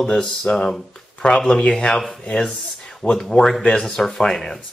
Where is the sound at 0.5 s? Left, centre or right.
Centre.